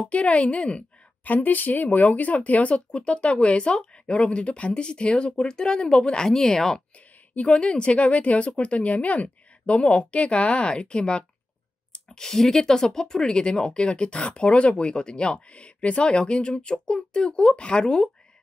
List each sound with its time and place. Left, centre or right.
0.0 s speech: left
0.7 s speech: left
6.2 s speech: centre
7.3 s speech: left
12.1 s speech: centre